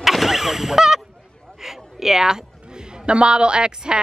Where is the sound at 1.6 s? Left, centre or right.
Centre.